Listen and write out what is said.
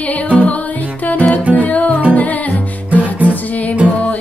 をいただくよね。活字も。